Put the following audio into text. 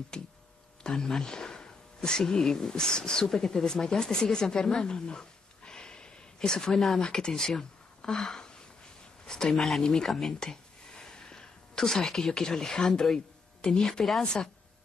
Sentí tan mal. Sí, supe que te desmayaste. ¿Sigues enferma? No, no, no. Eso fue nada más que tensión. Ah. Estoy mal anímicamente. Tú sabes que yo quiero a Alejandro y tenía esperanza.